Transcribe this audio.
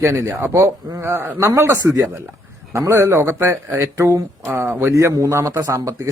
ില്ല. അപ്പോ നമ്മളുടെ സ്ഥിതി അതല്ല. നമ്മൾ ലോകത്തെ ഏറ്റവും വലിയ മൂന്നാമത്തെ സാമ്പത്തിക